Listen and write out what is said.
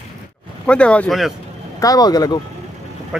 कोणत्या गावाचे? काय भाव गेला गहू?